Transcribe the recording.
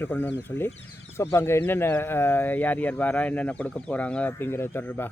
கொள்ளணும்னு சொல்லி. ஸோ இப்போ அங்கே என்னென்ன யார் யார் வாரா, என்னென்ன கொடுக்க போகிறாங்க அப்படிங்கிறது தொடர்பாக.